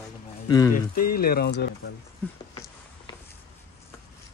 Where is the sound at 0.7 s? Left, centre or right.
Left.